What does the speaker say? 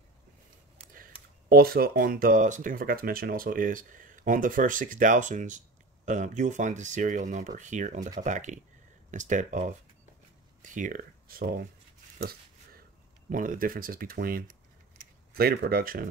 Also, on the something I forgot to mention also is on the first 6,000s, you'll find the serial number here on the Habaki instead of here. So that's one of the differences between later production.